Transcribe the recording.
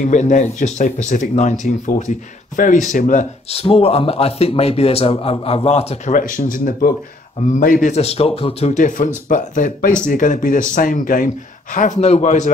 Written there, just say Pacific 1940. Very similar, small. I think maybe there's a errata corrections in the book, and maybe there's a sculpt or two difference, but they're basically going to be the same game. Have no worries.